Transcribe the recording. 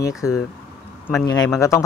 นี้คือ มันยังไงมันก็ต้อง